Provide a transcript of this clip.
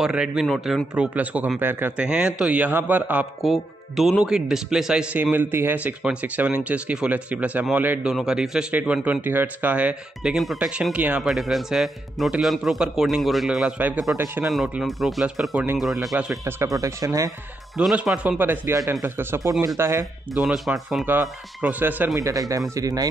और Redmi Note 11 Pro Plus को compare करते हैं तो यहाँ पर आपको दोनों की display size same मिलती है, 6.67 इंचेस की full HD plus AMOLED। दोनों का refresh rate 120 Hz का है, लेकिन प्रोटेक्शन की यहाँ पर डिफरेंस है। Note 11 Pro पर Corning Gorilla Glass 5 का प्रोटेक्शन है, Note 11 Pro Plus पर Corning Gorilla Glass Victus का प्रोटेक्शन है। दोनों स्मार्टफोन पर HDR10+ का सपोर्ट मिलता है। दोनों स्मार्टफोन का processor MediaTek Dimensity